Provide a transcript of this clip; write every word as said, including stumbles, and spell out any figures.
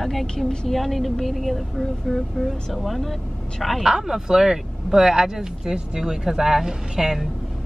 Y'all got chemistry. Y'all need to be together for real, for real, for real. So why not try it? I'm a flirt, but I just, just do it because I can.